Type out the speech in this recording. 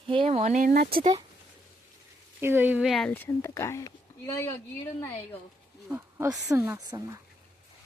ఏమో నేను నచ్చితే. ఇగో ఇవే అలసంత కాయలు. ఇగో ఇగో గీడున్నాయి ఇగో. వస్తున్నా వస్తున్నా.